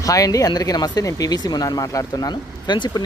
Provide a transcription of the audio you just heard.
Hi అండి, అందరికీ నమస్తే. నేను పీవీసీ మున్నాని మాట్లాడుతున్నాను. ఫ్రెండ్స్, ఇప్పుడు